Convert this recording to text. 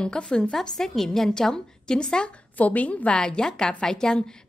Có phương pháp xét nghiệm nhanh chóng, chính xác, phổ biến và giá cả phải chăng.